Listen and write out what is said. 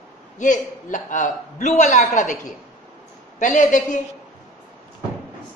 ये ब्लू वाला आंकड़ा देखिए, पहले देखिए।